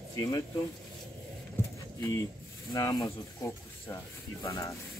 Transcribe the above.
Cimetom i namaz od kokosa i banana.